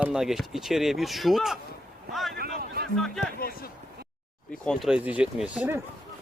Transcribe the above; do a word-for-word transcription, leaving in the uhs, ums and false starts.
Yanına geçti. İçeriye bir şut. Bir kontra izleyecek miyiz?